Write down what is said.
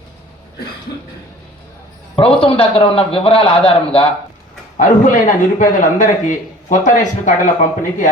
ప్రభుత్వం దగ్గర ఉన్న వివరాల ఆధారంగా అర్హులైన నిరుపేదలందరికీ కొత్త రేషన్ కార్డుల పంపిణీకి.